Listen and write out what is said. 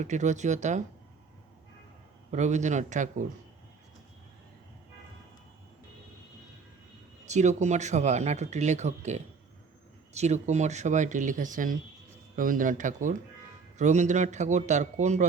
নাটকটির রচয়িতা রবীন্দ্রনাথ ঠাকুর। চিরকুমার সভা নাটকটির লেখককে? চিরকুমার সভা এটি লিখেছেন রবীন্দ্রনাথ ঠাকুর। রবীন্দ্রনাথ ঠাকুর তার কোন